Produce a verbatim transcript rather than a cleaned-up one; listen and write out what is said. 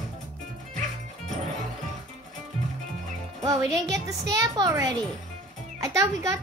Well, we didn't get the stamp already. I thought we got